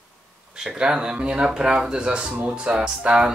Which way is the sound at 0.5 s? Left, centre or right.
Centre.